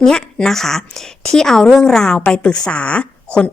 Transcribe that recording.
เนี้ยนะคะ ที่เอาเรื่องราวไปปรึกษาคน